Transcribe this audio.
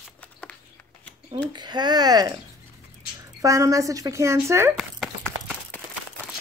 Okay. Final message for Cancer.